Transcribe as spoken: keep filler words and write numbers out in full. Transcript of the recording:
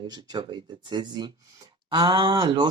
Życiowej decyzji, a los